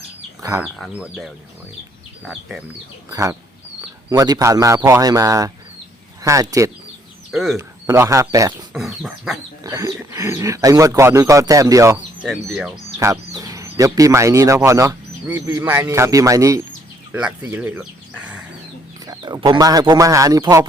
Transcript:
ครับ อันงวดเดียวเนี่ยโอ้ยพลาดแต้มเดียว ครับ งวดที่ผ่านมาพ่อให้มา57 เออ มันออก58ไอ้งวดก่อนนึงก็แต้มเดียว แต้มเดียว ครับ เดี๋ยวปีใหม่นี้นะพ่อเนาะ นี่ปีใหม่นี่ ครับ ปีใหม่นี้ หลักสี่เลยเหรอ ผมมาหานี่พ่อ